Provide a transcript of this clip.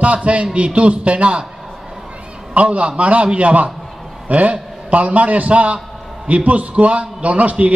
Botatzen dituztenak. Hau da, marabila bat. Palmaresa Gipuzkoan, Donosti.